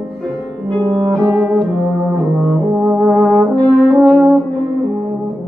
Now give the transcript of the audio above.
(no speech)